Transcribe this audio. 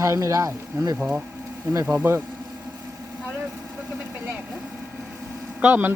ช้ไม่ได้ มันไม่พอ ยังไม่พอเบิก เอาแล้วก็ไม่ไปแลกเหรอ ก็มัน